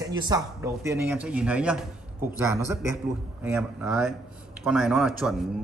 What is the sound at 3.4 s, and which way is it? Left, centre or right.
A man's voice, centre.